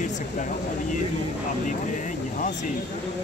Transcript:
सकता है। और ये जो आप देख रहे हैं यहाँ से।